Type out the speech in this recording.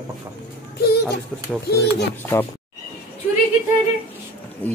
पक्का। अब इसको स्टॉप करो, एक मिनट स्टॉप। छुरी किधर है?